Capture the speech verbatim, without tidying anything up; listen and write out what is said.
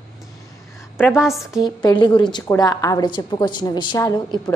ప్రభాస్కి పెళ్లి గురించి కూడా ఆవిడ చెప్పుకొచ్చిన విషయాలు ఇప్పుడు.